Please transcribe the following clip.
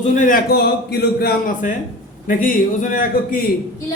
ওজনের একক কিলোগ্রাম আছে নাকি? ওজনের একক কি?